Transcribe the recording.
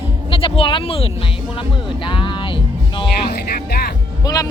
น่าจะพวงละหมื่นไหมพวงละหมื่นได้เนาะ เดี๋ยวให้นับได้ พวงละ